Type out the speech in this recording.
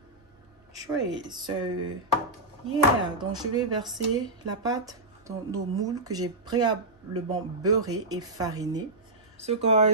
Tray. So yeah, donc je vais verser la pâte dans nos moules que j'ai préalablement beurré et fariné. So guys,